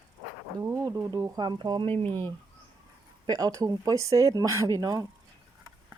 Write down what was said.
ดูดูดูความพร้อมไม่มี ไปเอาถุงโป๊ยเซียนมาพี่น้อง